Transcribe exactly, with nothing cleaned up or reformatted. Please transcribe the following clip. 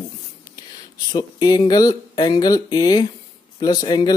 So angle angle A plus angle.